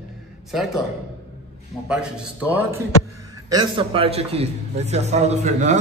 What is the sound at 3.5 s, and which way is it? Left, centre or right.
A man's voice, centre.